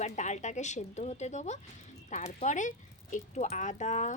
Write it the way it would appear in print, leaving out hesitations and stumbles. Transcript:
এবার ডালটাকে সেদ্ধ হতে দেবো। তারপরে একটু আদা।